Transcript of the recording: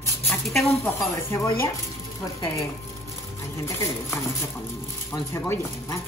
Aquí tengo un poco de cebolla, porque hay gente que le gusta mucho con cebolla, ¿verdad?